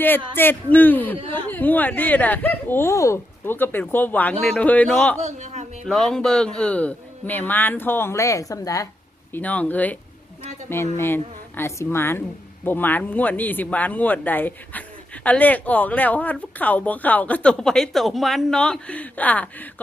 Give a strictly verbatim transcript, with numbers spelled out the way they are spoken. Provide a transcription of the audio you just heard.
เจ็ดเจ็ดหนึ่งงวดนี่นะโอ้โหก็เป็นความหวังเลยเนาะเฮ้ยเนาะ เบิ่งนะคะแม่ ลองเบิงเออ แม่ม่านทองแรกซ้ำได้พี่น้องเอ้ย น่าจะ แมนแมนอาสิมานบ่มานงวดนี่สิมานงวดใด อันเลขออกแล้วฮันเข่าบ่เข่าก็โตไปโตมันเนาะค่ะ